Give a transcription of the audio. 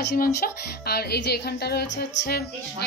খাসির মাংস। আর এই যে এখানটা রয়েছে হচ্ছে।